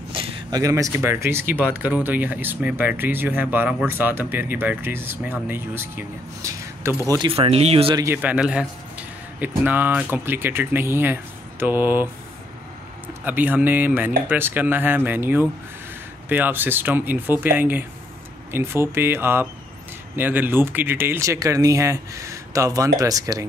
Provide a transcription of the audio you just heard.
अगर मैं इसकी बैटरीज़ की बात करूँ तो यह इसमें बैटरीज़ जो है 12 वोल्ट 7 एम्पेयर की बैटरीज़ इसमें हमने यूज़ की हुई हैं। तो बहुत ही फ्रेंडली यूज़र ये पैनल है, इतना कॉम्प्लिकेटेड नहीं है। तो अभी हमने मेन्यू प्रेस करना है। मेन्यू पे आप सिस्टम इन्फो पे आएंगे। इन्फो पे आपने अगर लूप की डिटेल चेक करनी है तो आप 1 प्रेस करेंगे।